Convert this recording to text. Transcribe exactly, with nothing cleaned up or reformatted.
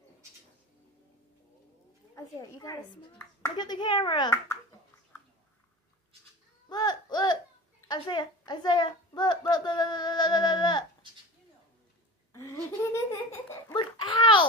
Isaiah, you gotta smile. Look at the camera. Look, look. Isaiah, Isaiah, look, look, look, look, look, look, look, look. Look out!